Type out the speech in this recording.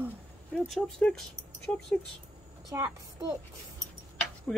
Yeah, chopsticks. Chopsticks. Chopsticks. We